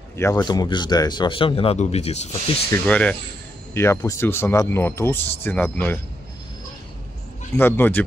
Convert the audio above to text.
Я в этом убеждаюсь. Во всем мне надо убедиться. Фактически говоря, я опустился на дно трусости, на дно.